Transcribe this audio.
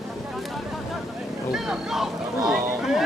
Oh.